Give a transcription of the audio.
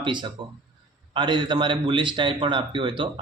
આપી શકો. આ રીતે તમારે બુલિશ સ્ટાઇલ પણ આપવી હોય તો.